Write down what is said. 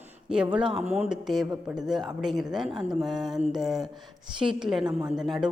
எவ்வளோ அமௌண்ட்டு தேவைப்படுது அப்படிங்கிறத அந்த ஷீட்டில் நம்ம அந்த நடு.